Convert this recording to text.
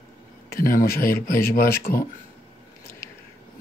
Tenemos ahí el País Vasco.